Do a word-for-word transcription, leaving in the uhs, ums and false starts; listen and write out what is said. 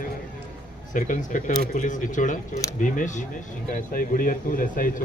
Circle Inspector of Police Ichoda Bhimesh, ఇంకా SI Gudihatnur, SI.